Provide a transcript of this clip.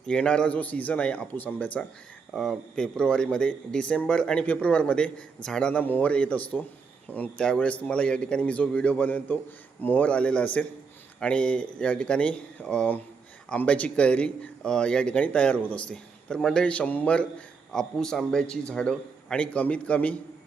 येणारा जो सीझन आहे हापूस आंब्याचा, फेब्रुवारीमध्ये, डिसेंबर आणि फेब्रुवारीमध्ये झाडांना मोहर येत असतो. त्यावेळेस तुम्हाला या ठिकाणी मी जो व्हिडिओ बनवेन तो मोहर आलेला असेल आणि या ठिकाणी आंब्याची कैरी या ठिकाणी तयार होत असते. तर मंडळी, 100 हापूस आंब्याची झाडं आणि कमीत कमी